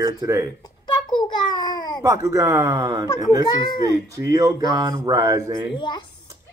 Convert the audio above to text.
Here today. Bakugan! Bakugan! And this is the Geogan Rising. Yes.